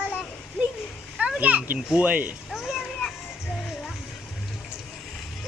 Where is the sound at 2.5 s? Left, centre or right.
Centre.